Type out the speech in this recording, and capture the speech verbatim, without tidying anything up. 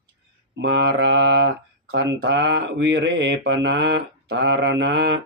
มาราคันธวิเรปนะธารณะ